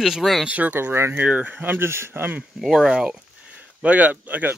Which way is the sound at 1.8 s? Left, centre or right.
Right.